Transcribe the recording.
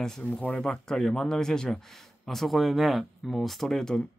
もうこればっかりは万波選手があそこでね、もうストレート。